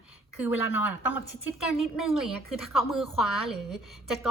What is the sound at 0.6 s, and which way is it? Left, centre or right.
Speech, left.